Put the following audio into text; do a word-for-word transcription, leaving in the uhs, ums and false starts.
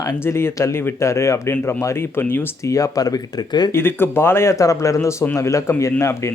அஞ்சலியை தள்ளி விட்டாரு அப்படின்ற மாதிரி இப்போ நியூஸ் தீயா பரவிக்கிட்டு இருக்கு. இதுக்கு பாலையா தரப்புல இருந்து சொன்ன விளக்கம் என்ன அப்படின்னா.